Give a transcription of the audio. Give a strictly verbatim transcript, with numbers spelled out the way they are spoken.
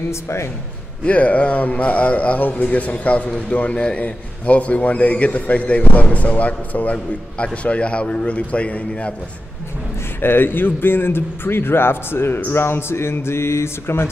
In Spain. Yeah, um, I, I, I hope to get some confidence doing that, and hopefully one day get to face David Logan so I, so I, I can show you how we really play in Indianapolis. Uh, you've been in the pre-draft uh, rounds in the Sacramento.